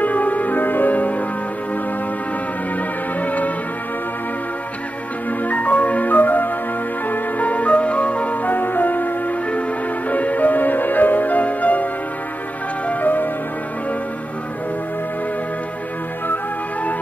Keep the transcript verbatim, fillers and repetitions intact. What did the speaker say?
(no speech)